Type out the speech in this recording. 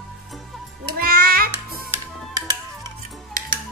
Grapes.